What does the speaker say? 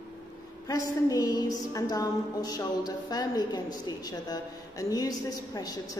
Press the knees and arm or shoulder firmly against each other and use this pressure to